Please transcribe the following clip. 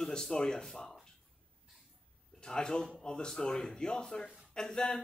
To the story I found, the title of the story and the author, and then